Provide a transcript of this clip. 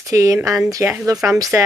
Team, and yeah, love Ramsdale.